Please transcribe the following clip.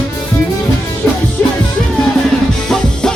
Ще, ще, ще!